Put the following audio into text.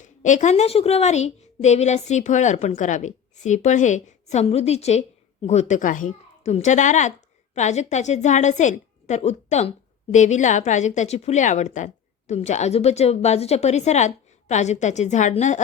एखाद्या शुक्रवारी देवीला श्रीफळ अर्पण करावे. श्रीफळ हे समृद्धीचे घोतक आहे. तुमच्या दारात प्राजक्ताचे झाड असेल तर उत्तम. देवीला प्राजक्ताची फुले आवडतात. तुमच्या आजूबाजूच्या परिसरात प्राजक्ताचे झाड न.